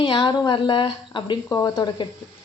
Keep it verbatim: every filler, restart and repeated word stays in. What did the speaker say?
யாரும் வரல அப்படின்னு கோவத்தோட கேட்டுது.